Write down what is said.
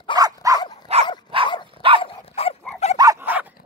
(no speech)